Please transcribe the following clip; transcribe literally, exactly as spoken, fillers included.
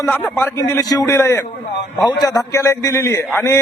आता पार्किंग दिली शिवडीला एक, भाऊच्या धक्क्याला एक दिलेली आहे आणि.